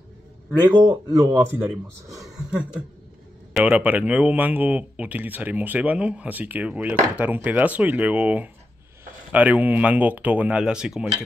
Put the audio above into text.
Luego lo afilaremos. Ahora para el nuevo mango utilizaremos ébano, así que voy a cortar un pedazo y luego haré un mango octogonal así como el que